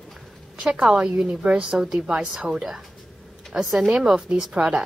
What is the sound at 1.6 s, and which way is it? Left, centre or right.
Speech, centre.